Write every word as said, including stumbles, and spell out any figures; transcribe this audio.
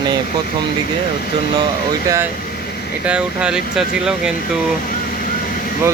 মানে প্রথম দিকে, ওর জন্য ওইটায় এটায় ওঠার ইচ্ছা ছিল, কিন্তু।